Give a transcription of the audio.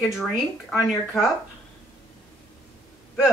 A drink on your cup. Boom.